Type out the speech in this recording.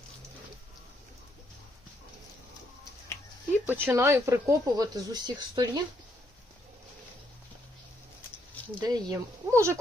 І починаю прикопувати з усіх сторін, де є. Може,